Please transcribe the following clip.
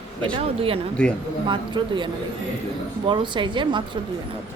এটাও 2 আনা। 2 আনা। মাত্র 2 আনা। দেখুন, বড় সাইজের, মাত্র 2 আনা।